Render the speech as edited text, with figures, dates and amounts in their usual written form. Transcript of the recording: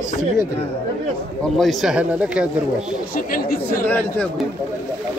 600 ريال. الله يسهل عليك يا درويش.